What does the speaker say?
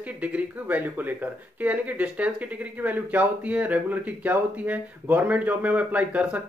की डिग्री की वैल्यू को लेकर कि यानी कि डिस्टेंस की डिग्री की वैल्यू क्या होती है, रेगुलर की क्या होती है, गवर्नमेंट जॉब में हम अप्लाई कर सकते।